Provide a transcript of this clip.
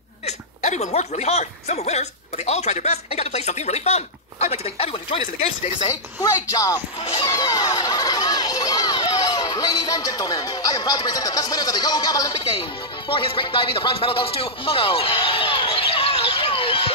Everyone worked really hard. Some were winners, but they all tried their best and got to play something really fun. I'd like to thank everyone who joined us in the games today to say, great job! Ladies and gentlemen, I am proud to present the best winners of the Yo Gabba Olympic Games. For his great diving, the bronze medal goes to Mono.